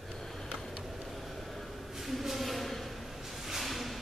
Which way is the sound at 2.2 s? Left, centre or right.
Centre.